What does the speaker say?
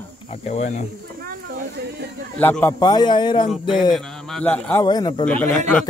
Ah, qué bueno. Las papayas eran de la, ah, bueno, pero lo que